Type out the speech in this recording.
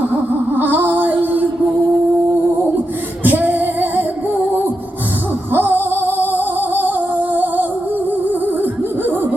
아이고 대구.